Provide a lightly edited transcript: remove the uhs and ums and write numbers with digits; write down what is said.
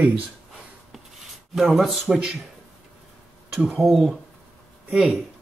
Now let's switch to hole A.